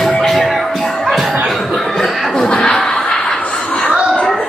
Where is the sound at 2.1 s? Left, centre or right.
Centre.